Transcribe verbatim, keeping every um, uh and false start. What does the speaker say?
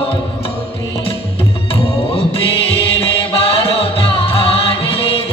মুক্তির বারতা আনলে।